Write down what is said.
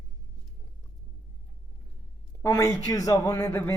Ama 200 abone de.